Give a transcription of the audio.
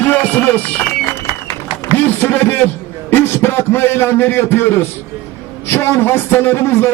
Biliyorsunuz bir süredir iş bırakma eylemleri yapıyoruz. Şu an hastalarımızla